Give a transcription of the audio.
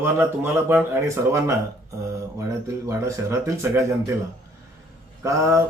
सर्वांना, तुम्हाला पण आणि सर्वांना, वाडा शहरातील सगळ्या जनतेला का.